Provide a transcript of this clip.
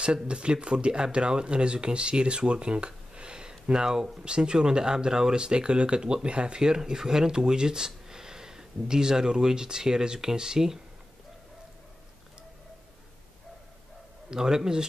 Set the flip for the app drawer, and as you can see, it is working. Now, since you're on the app drawer, let's take a look at what we have here. If you head into widgets, these are your widgets here, as you can see. Now let me just